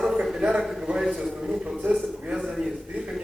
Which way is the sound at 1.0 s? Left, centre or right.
Centre.